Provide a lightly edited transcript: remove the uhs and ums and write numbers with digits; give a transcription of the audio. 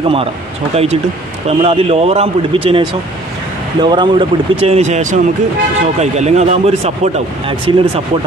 മാറാം ഷോക്ക് അയച്ചിട്ട്. അപ്പോൾ നമ്മൾ ആദ്യം ലോവർ ആം പിടിപ്പിച്ചതിന് ശേഷം, ലോവർ ആം ഇവിടെ പിടിപ്പിച്ചതിന് ശേഷം നമുക്ക് ഷോക്ക് അയക്കാം. അല്ലെങ്കിൽ അതാകുമ്പോൾ ഒരു സപ്പോർട്ടാവും, ആക്സിലിനൊരു സപ്പോർട്ടാവും.